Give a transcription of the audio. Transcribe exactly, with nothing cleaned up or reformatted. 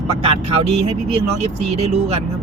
ประกาศข่าวดีให้พี่ๆน้อง FC ได้รู้กันครับ